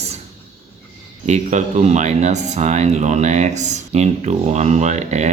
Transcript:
Equal to minus sine ln x into one by.